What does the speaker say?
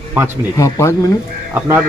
5 minute. হ্যাঁ, 5 minute. আপনার।